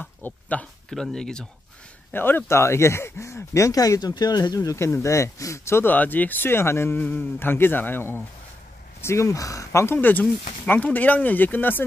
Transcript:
없다, 그런 얘기죠. 어렵다. 이게 명쾌하게 좀 표현을 해주면 좋겠는데 저도 아직 수행하는 단계잖아요. 지금 방통대 1학년 이제 끝났으니까.